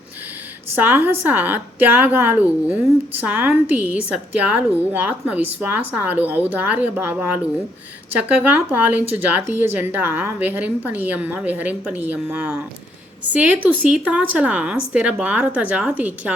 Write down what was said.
సాహస త్యాగాలు, శాంతి సత్యాలు, ఆత్మవిశ్వాసాలు, ఔదార్య భావాలు చక్కగా పాలించు జాతీయ జెండా విహరింపనీయమ్మ విహరింపనీయమ్మ. సేతు సీతాచల స్థిర భారత జాతి.